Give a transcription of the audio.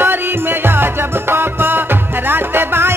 में अजब पप रात।